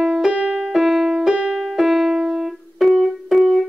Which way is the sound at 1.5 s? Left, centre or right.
Centre.